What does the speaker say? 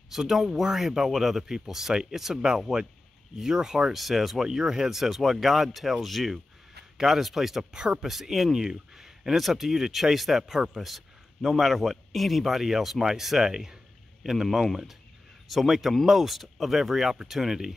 So don't worry about what other people say. It's about what your heart says, what your head says, what God tells you. God has placed a purpose in you, and it's up to you to chase that purpose, no matter what anybody else might say in the moment. So make the most of every opportunity.